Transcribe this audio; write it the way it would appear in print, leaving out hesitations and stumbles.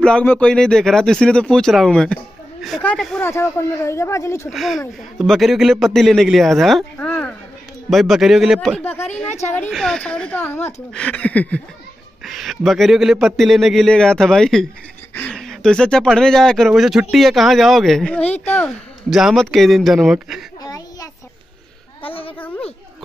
Blog में कोई नहीं देख रहा तो इसलिए तो पूछ रहा हूँ मैं। देखा तो पूरा अच्छा कौन में रहेगा बा जल्दी छुटबो नहीं। तो बकरियों के लिए पत्ती लेने के लिए आया था? हाँ भाई बकरियों के लिए बकरी ना छगड़ी तो हम थी। बकरियों के लिए पत्ती लेने के लिए गया था भाई। तो इससे अच्छा पढ़ने जाया करो, वैसे छुट्टी है कहाँ जाओगे? वही तो जामत के दिन जनमक।